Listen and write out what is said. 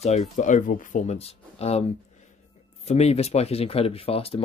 So for overall performance, for me, this bike is incredibly fast in